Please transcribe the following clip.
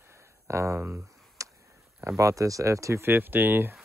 I bought this F-250.